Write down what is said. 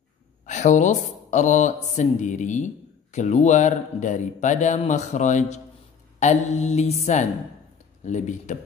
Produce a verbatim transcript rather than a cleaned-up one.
Huruf ra sendiri keluar daripada makhraj al-lisan, lebih tepat.